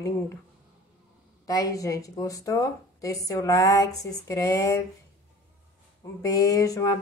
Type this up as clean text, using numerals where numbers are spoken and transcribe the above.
Lindo. Tá aí, gente. Gostou? Deixe seu like, se inscreve. Um beijo, um abraço.